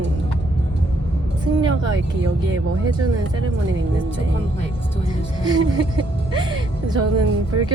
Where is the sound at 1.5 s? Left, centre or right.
Right.